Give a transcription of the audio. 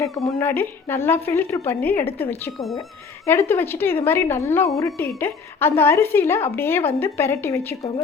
முன்னாடி நல்லா ஃபில்ட்ரு பண்ணி எடுத்து வச்சுக்கோங்க. எடுத்து வச்சுட்டு இது மாதிரி நல்லா உருட்டிட்டு அந்த அரிசியில் அப்படியே வந்து பெரட்டி வச்சுக்கோங்க.